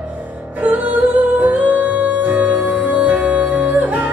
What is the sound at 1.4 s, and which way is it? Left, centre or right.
Music, right.